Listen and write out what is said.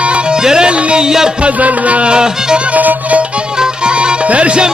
Dereli'ye pazara. Perşembe.